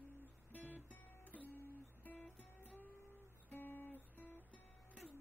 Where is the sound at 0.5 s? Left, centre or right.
Left.